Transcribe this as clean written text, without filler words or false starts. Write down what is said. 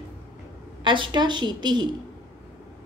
88।